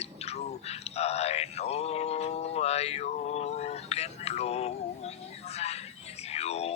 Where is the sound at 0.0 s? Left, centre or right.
Left.